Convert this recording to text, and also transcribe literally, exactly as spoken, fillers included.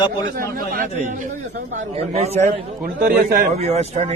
Police માણસો અહીંયા જ રહી છે. એમ નહીં સાહેબ, કુલતરિયા સાહેબ. અવ્યવસ્થા નહીં.